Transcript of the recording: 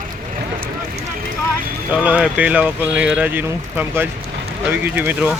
ચાલો, હવે પહેલા વકલની હરાજીનું કામકાજ આવી ગયું છે મિત્રો.